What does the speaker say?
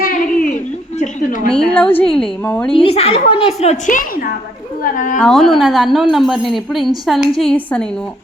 చెప్తున్నావు. నేను లవ్ చేయలే, మా వాడి. ఇన్నిసార్లు ఫోన్ చేసిన వచ్చి నా బతుకు అలా. అవును, నాది అన్నోన్ నంబర్. నేను ఎప్పుడు ఇన్స్టా నుంచే చేస్తాను నేను.